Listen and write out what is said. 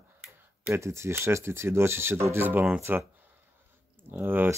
Petici i šestici doći će do disbalansa.